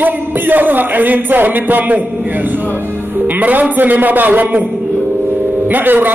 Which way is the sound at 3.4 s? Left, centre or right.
Right.